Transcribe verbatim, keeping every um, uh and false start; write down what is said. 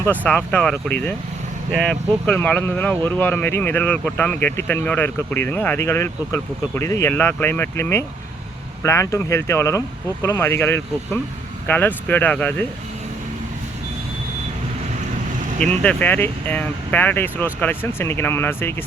ரொம்ப சாஃப்டாக வரக்கூடியது. அஹ் பூக்கள் மலர்ந்ததுன்னா ஒரு வாரம் வரையும் இதழ்கள் கொட்டாமல் கெட்டித்தன்மையோடு இருக்கக்கூடியதுங்க. அதிக அளவில் பூக்கள் பூக்கக்கூடியது. எல்லா கிளைமேட்லேயுமே பிளான்ட்டும் ஹெல்த்தியாக வளரும், பூக்களும் அதிக அளவில் பூக்கும். கலர் ஃபேட் ஆகாது. இந்த fairy Paradise rose collections இன்றைக்கி நம்ம நர்சரிக்கு.